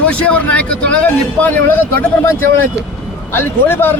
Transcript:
ಜೋಶಿ ಅವರ ನಾಯಕತ್ವದೊಳಗೆ ನಿಪ್ಪಾಣಿ ಒಳಗೆ ದೊಡ್ಡ ಪ್ರಮಾಣ ಚಳವಳಿ ಆಯಿತು. ಅಲ್ಲಿ ಗೋಳಿಬಾರ್.